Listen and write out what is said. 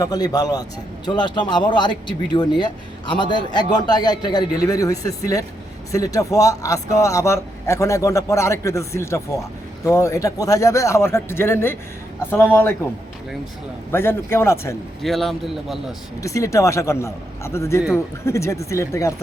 সকলেই ভালো আছেন। চলে আসলাম আবারও আরেকটি ভিডিও নিয়ে। আমাদের 1 ঘন্টা আগে একটা গাড়ি ডেলিভারি হয়েছে সিলেট, সিলেটটা ফোয়া। আজকে আবার এখন 1 ঘন্টা পরে আরেকটা হইতেছে সিলেটটা ফোয়া। তো এটা কোথায় যাবে আবার একটু জেনে নেই। আসসালামু আলাইকুম। ওয়ালাইকুম সালাম। ভাইজান, কেমন আছেন? জি, আলহামদুলিল্লাহ ভালো আছি। একটু সিলেটটা ভাষা কর না, আপনি তো যেহেতু সিলেট থেকে আসছেন।